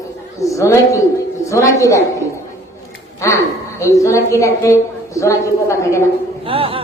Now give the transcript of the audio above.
জোনাকি, জোনাকি দেখতে। হ্যাঁ, এই জোনাকি দেখতে জোনাকি পোকা থাকে না?